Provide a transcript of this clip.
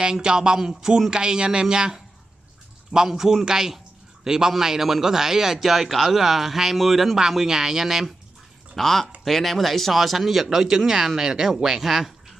Đang cho bông full cây nha anh em nha. Bông full cây. Thì bông này là mình có thể chơi cỡ 20 đến 30 ngày nha anh em. Đó, thì anh em có thể so sánh với vật đối chứng nha. Này là cái hột quẹt ha.